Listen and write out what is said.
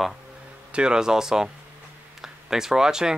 Toyotas also. Thanks for watching.